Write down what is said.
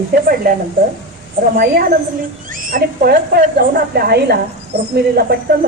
पैसे पडल्यानंतर रमाई आनंदली आणि पळत पळत जाऊन आपल्या आईला रुक्मिणीला पटकन.